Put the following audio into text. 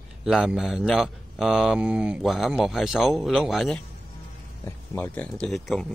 Làm nho quả 126 lớn quả nhé. Đây, mời các anh chị cùng.